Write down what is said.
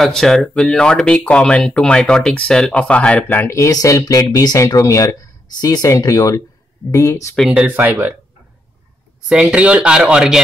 Structure will not be common to mitotic cell of a higher plant. A cell plate, B centromere, C centriole, D spindle fiber. Centriole are